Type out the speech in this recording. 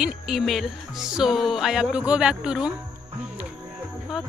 In email. So I have to go back to room.